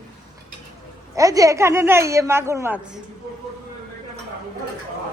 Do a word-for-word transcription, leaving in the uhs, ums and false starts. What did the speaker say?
এই যে এখানে না ইয়ে মাগুর মাছ।